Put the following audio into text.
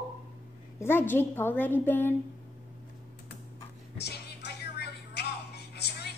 Is that Jake Paul that he banned? Change me, but you're really wrong. It's really.